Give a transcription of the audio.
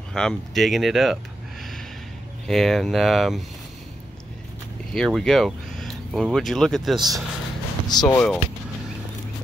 I'm digging it up. And here we go. Well, would you look at this soil?